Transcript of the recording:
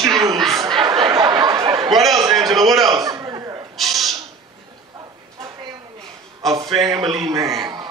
Shoes. What else, Angela? What else? Shh. A family man. A family man.